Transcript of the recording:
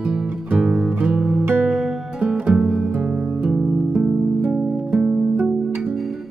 (no speech)